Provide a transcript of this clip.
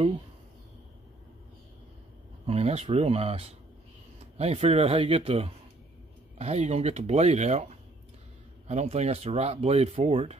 I mean, that's real nice. I ain't figured out how you gonna get the blade out. I don't think that's the right blade for it.